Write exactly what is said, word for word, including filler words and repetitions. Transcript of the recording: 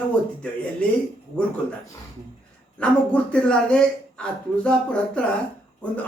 ಓದ್ತಿದ್ದೆವು. ಎಲ್ಲಿ? ಗುರುಕುಲದಾಗ. ನಮಗೆ ಗುರ್ತಿರ್ಲಾರ್ದೆ ಆ ತುಳಜಾಪುರ ಹತ್ರ ಒಂದು.